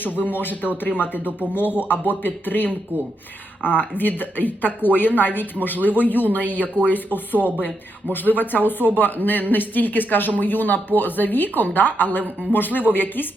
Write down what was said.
Що ви можете отримати допомогу або підтримку від такої навіть, можливо, юної якоїсь особи. Можливо, ця особа не стільки, скажімо, юна за віком, да, але, можливо, в якийсь